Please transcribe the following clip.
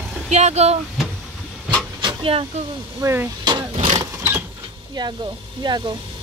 Yeah, go. Yeah, go, go. Wait, wait. Yeah, go. Yeah, go.